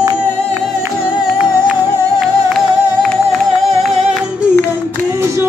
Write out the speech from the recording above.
El día en que yo